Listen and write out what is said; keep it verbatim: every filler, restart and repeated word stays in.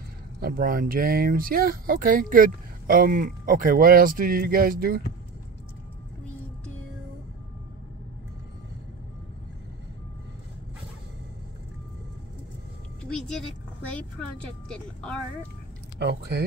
LeBron James. Yeah, okay, good. Um, okay, what else do you guys do? We do. We did a clay project in art. Okay.